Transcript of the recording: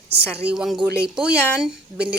Sariwang gulay po yan. Binili